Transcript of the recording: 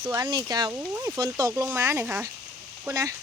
สวนนี่ก็อุ้ยฝนตกลงมาเนี่ยค่ะ คุณนะ